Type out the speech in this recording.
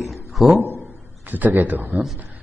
Who? Chitraketu. Huh?